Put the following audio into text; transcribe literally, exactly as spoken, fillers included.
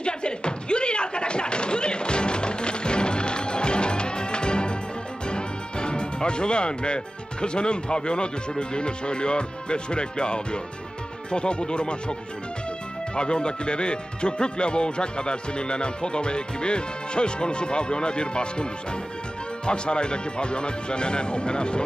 Seni. Yürüyün arkadaşlar, yürüyün. Acılı anne kızının pavyona düşürüldüğünü söylüyor ve sürekli ağlıyordu. Toto bu duruma çok üzülmüştü. Pavyondakileri tükrükle boğacak kadar sinirlenen Toto ve ekibi söz konusu pavyona bir baskın düzenledi. Aksaray'daki pavyona düzenlenen operasyon.